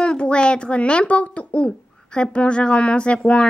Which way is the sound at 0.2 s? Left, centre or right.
Left.